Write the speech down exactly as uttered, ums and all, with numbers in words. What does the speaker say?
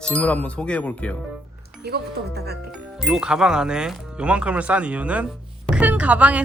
짐을 한번 소개해 볼게요. 이거부터 부탁할게. 요 가방 안에 요만큼을 싼 이유는 큰 가방에.